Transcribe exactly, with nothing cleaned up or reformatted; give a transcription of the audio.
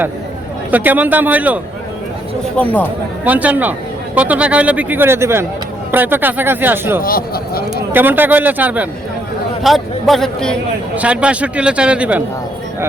তো কেমন দাম হইলো? পঞ্চান্ন। পঞ্চান্ন। কত টাকা হইলে বিক্রি করে দিবেন? প্রায় তো কাছাকাছি আসলো। কেমন টাকা হইলে ছাড়বেন? ষাট বাষট্টি। ষাট বাষট্টি হলে ছাড়ে দিবেন।